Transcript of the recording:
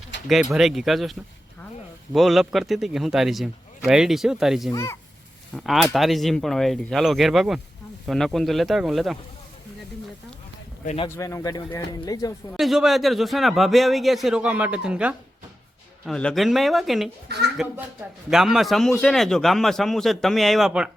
ગઈ ભરાઈ ગઈ કા જોશના? બહુ લપ કરતી હતી કે હું તારી જેમ વાયડી છે હો, તારી જેમ. આ તારી જેમ પણ વાયડી. ચાલો ઘેર ભાગો ને તો નકુન તો લેતા આવો, હું લેતા આવું. ભાઈ નક્ષભાઈ હું ગાડીમાં બેહાડીને લઈ જાઉં છું. જો ભાઈ, અત્યારે જોશનાના ભાભી આવી ગયા છે રોકાવા માટે થઈને કા? હવે લગ્નમાં આવ્યા કે નહીં? ગામમાં સમૂહ છે ને, જો ગામમાં સમૂહ છે, તમે આવ્યા પણ.